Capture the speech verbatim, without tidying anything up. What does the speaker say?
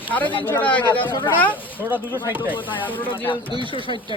সাড়ে তিনশো টাকা কেজি। আর ছোটটা? ছোটটা দুশো ষাট টাকা। ছোটটা জিএল দুইশো ষাট টাকা।